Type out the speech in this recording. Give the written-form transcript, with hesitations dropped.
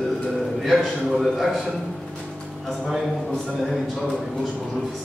ال reaction ولا الاكشن حسب رأيي ممكن السنة هذه ان شاء الله ما يكونش موجود في.